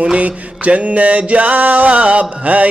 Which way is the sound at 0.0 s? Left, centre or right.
Right.